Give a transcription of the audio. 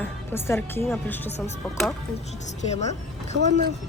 Plasterki na pryszcze są spoko, więc przetestujemy. Chyba ładna.